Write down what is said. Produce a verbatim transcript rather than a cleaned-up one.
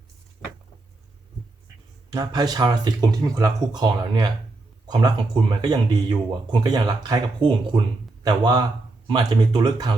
หน้าไพ่ชาวราศีกุมที่มีคนรักคู่ครองแล้วเนี่ย ความรักของคุณมันก็ยังดีอยู่อ่ะคุณก็ยังรักใคร่กับคู่ของคุณ แต่ว่ามันอาจจะมีตัวเลือกทาง